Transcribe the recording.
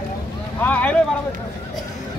हाँ, आए बराबर।